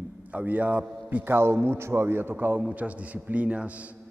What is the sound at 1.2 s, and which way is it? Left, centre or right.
A man's voice, right.